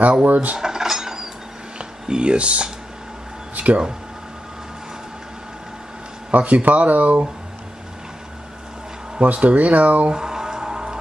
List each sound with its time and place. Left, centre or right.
0.2 s cutlery: right
0.6 s cutlery: centre
1.8 s speech: right
3.5 s speech: right
6.3 s speech: right
9.2 s speech: right
10.1 s music: right